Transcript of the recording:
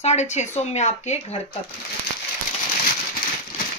650 में आपके घर तक।